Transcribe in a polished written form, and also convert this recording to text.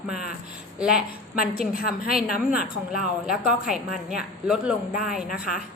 มา และมันจึงทำให้น้ำหนักของเราแล้วก็ไขมันเนี่ยลดลงได้นะคะ